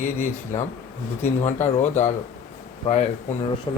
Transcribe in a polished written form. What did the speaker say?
দিয়েছিলাম, 2-3 ঘন্টা রোদ আর প্রায় 15-16।